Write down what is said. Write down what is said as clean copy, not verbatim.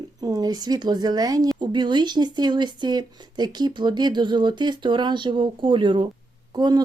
світло-зелені. У біологічній стиглості такі плоди до золотисто-оранжевого кольору. Конус.